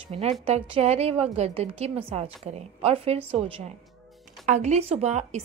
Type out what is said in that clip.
Minute तक चेहरे व गर्दन की मसाज करें और फिर सो जाएं। अगली सुबह।